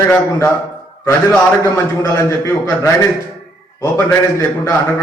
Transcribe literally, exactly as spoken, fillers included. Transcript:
కాకుండా ప్రజల ఆరోగ్యం మంచిగా ఉండాలని చెప్పి ఒక drainage, open drainage లేకుండా అండర్.